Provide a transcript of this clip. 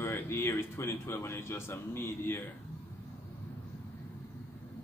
The year is 2012 and it's just a mid-year.